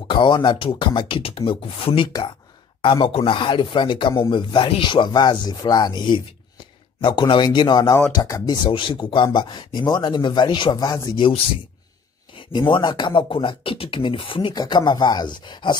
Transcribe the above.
Ukaona tu kama kitu kimekufunika, ama kuna hali fulani kama umevalishwa vazi fulani hivi. Na kuna wengine wanaota kabisa usiku kwamba nimeona nimevalishwa vazi jeusi, nimeona kama kuna kitu kimenifunika kama vazi. Sasa.